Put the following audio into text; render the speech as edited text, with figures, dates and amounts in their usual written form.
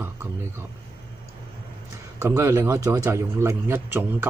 啊，咁呢個，咁跟住另外一種咧就係用另一種金。